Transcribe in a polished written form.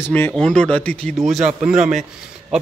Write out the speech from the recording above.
में on road आती थी 2015 में। अब।